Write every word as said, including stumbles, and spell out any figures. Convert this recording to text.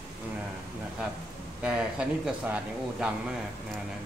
นะครับแต่คณิตศาสตร์เนี่ยโอ้ดังมากนะนะ